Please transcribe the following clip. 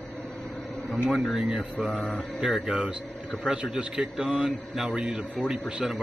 I'm wondering if, there it goes. The compressor just kicked on. Now we're using 40% of